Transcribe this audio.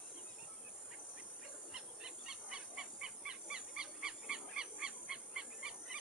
(no speech)